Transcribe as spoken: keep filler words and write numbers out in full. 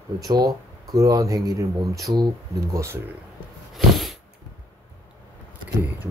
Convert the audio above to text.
그렇죠? 그러한 행위를 멈추는 것을. 오케이. 좀.